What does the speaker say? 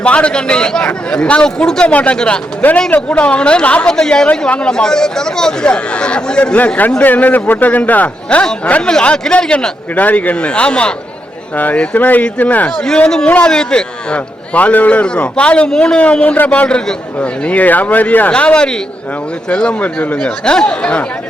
மாடு கண்ணு நாங்க கொடுக்க மாட்டேங்கிறோம். விலையில கூட வாங்கினது 45,000 ரூபாய்க்கு வாங்கின மாடு. இல்ல, கண்டு என்னது, பொட்டை கண்டா? கண்ணு கிடாரி கண்ணு. கிடாரி கண்ணு. ஆமா. எத்தனை ஈத்துனா? இது வந்து மூணாவது ஈத்து. பால் எவ்வளவு இருக்கும்? பால் 3, 3.5 பால் இருக்கு. நீங்க வியாபாரியா? வியாபாரி. உங்க செல் நம்பர் சொல்லுங்க. ஆ?